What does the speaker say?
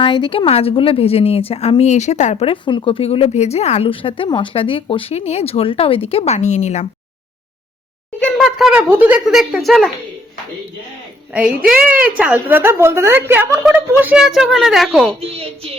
মা এদিকে মাছগুলো ভেজে নিয়েছে, আমি এসে তারপরে ফুলকপিগুলো ভেজে আলুর সাথে মশলা দিয়ে কষিয়ে নিয়ে ঝোলটা ওইদিকে বানিয়ে নিলাম। চিকেন ভাত খাবে ভুতু দেখতে দেখতে, চলো। এই যে চালতে দাদা বলতে দাদা কেমন করে বসে আছে ওখানে দেখো।